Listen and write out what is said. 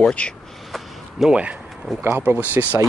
Esporte. Não é. É um carro para você sair.